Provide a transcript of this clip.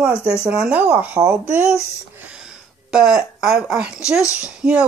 This, and I know I hauled this, but I just, you know,